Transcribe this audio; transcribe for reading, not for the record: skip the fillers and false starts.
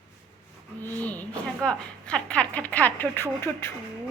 นี่ช่างก็ขัดขัดขัดขัดถูถูถูถู